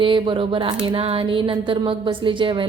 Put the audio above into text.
बरोबर आहे ना. आणि नंतर मग बसले जेवायला.